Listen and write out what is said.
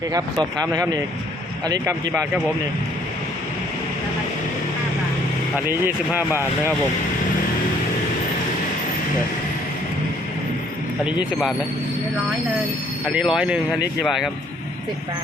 เคครับสอบถามนะครับนี่ อันนี้กำกี่บาทครับผมนี่ อันนี้ 25 บาทนะครับผม เดี๋ยว อันนี้ 20 บาทไหม 100 อันนี้100อันนี้กี่บาทครับ 10 บาท.